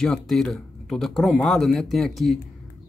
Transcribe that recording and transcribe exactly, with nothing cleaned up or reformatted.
Dianteira toda cromada, né? Tem aqui